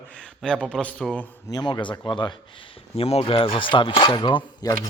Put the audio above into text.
No ja po prostu nie mogę zakładać, nie mogę zostawić tego, jak